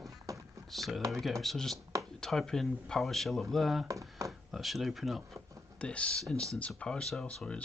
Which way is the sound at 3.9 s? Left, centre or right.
Right.